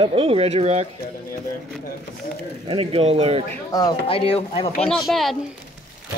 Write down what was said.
Oh, Regirock. And a Golurk. Oh, I do. I have a bunch. Hey, not bad.